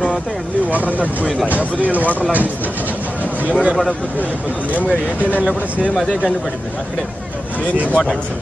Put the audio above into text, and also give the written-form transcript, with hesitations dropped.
తర్వాత అన్ని వాటర్ అంతా అటుపోయింది. లేకపోతే వీళ్ళు వాటర్ లాగేసింది. పడకపోతే ఇబ్బంది. మేము గారు 89లో కూడా సేమ్ అదే గండి పడిపోయింది అక్కడే, సేమ్ స్పాట్.